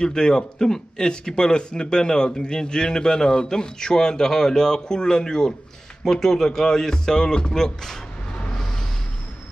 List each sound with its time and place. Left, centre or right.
0.0 s a man's voice: left